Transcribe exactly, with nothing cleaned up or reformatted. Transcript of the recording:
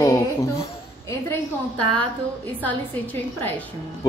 Entre em contato e solicite o empréstimo.